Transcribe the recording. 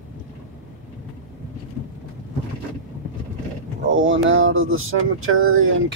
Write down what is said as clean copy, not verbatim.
Rolling out of the cemetery in